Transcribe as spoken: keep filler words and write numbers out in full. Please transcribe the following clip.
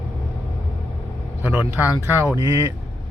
ถนนทางเข้านี้